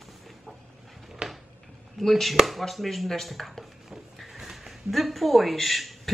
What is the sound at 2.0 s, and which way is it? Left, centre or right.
Speech, centre.